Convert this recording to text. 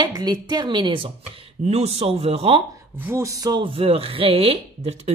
Les terminaisons. Nous sauverons, vous sauverez, درت.